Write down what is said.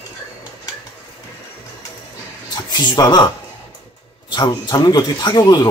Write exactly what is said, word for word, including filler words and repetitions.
잡히지도 않아. 잡, 잡는 게 어떻게 타격으로 들어.